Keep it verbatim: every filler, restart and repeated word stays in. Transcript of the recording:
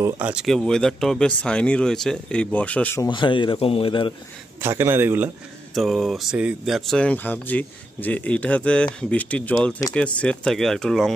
আজকে ওয়েদারটাও বেশ সাইনি রয়েছে, এই বর্ষার সময় এরকম ওয়েদার থাকে না রেগুলার। তো সেই দ্যাটস আমি ভাবছি যে এইটাতে বৃষ্টির জল থেকে সেফ থাকে আর একটু লং।